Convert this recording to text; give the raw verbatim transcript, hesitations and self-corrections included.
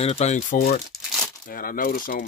Anything for it. And I noticed on